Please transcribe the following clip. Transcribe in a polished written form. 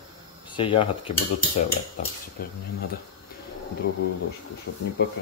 Все ягодки будут целые. Так, теперь мне надо другую ложку, чтобы не